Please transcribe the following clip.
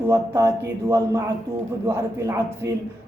والتأكيد والمعطوف بحرف العطف.